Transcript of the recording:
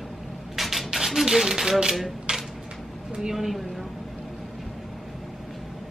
This is real good. You don't even know.